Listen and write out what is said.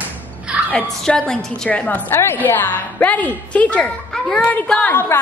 A struggling teacher at most. All right. Yeah. Ready, teacher. You're already gone.